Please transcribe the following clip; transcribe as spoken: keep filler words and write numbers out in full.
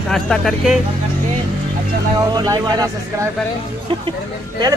नाश्ता करके। अच्छा लगा हो तो लाइक करें, सब्सक्राइब करें। फिर मिलते हैं।